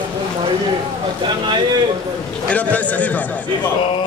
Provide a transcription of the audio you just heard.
UDPS viva.